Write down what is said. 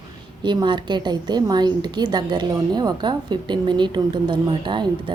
ఈ మార్కెట్ అయితే మా ఇంటికి దగ్గరలోనే ఒక 15 మినిట్ ఉంటుందన్నమాట ఇంటి.